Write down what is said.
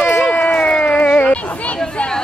Yay!